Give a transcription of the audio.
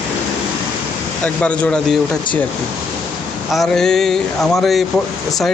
একবার জোড়া দিয়ে উঠাচ্ছি আর কি। আর এই আমার এই সাইড।